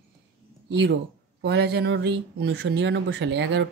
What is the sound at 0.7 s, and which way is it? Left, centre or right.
Speech, right.